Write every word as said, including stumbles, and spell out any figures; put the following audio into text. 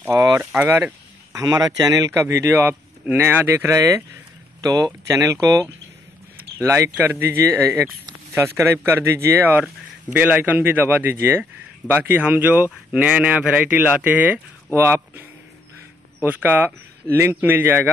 और अगर हमारा चैनल का वीडियो आप नया देख रहे हैं तो चैनल को लाइक कर दीजिए, एक सब्सक्राइब कर दीजिए और बेल आइकन भी दबा दीजिए। बाकी हम जो नया नया वैरायटी लाते हैं वो आप उसका लिंक मिल जाएगा।